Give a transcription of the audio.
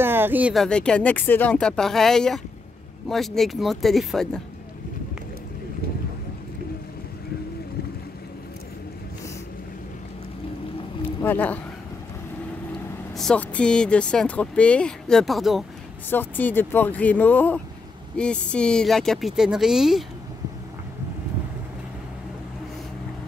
Arrive avec un excellent appareil. Moi, je n'ai que mon téléphone. Voilà. Sortie de Saint-Tropez, pardon, sortie de Port-Grimaud. Ici, la capitainerie.